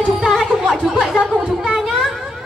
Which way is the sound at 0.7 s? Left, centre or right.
Centre.